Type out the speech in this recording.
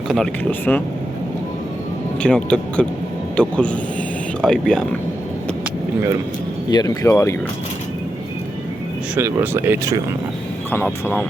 Kadar kilosu? 2.49 IBM. Bilmiyorum. Yarım kilo var gibi. Şöyle burası da Etrionu. Kanat falan.